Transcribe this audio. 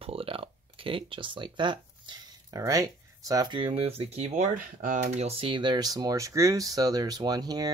Pull it out. Okay, just like that. All right, so after you remove the keyboard, you'll see there's some more screws. So there's one here.